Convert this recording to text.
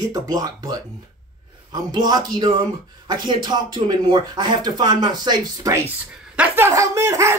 Hit the block button. I'm blocking them. I can't talk to them anymore. I have to find my safe space. That's not how men handle.